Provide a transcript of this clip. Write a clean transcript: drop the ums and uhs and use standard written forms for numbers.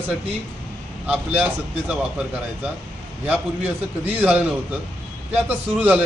साठी आपल्या सत्तेचा वापर करायचा. यापूर्वी असं कधीही झालं नव्हतं, ते आता सुरू झालं.